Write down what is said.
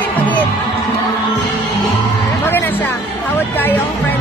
Pagit. Mo na siya. Hawod kayo ang friend.